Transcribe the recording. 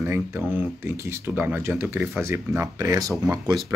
Né? Então tem que estudar, não adianta eu querer fazer na pressa alguma coisa.